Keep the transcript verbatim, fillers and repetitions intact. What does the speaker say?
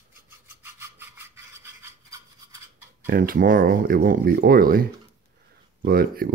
And tomorrow it won't be oily, but it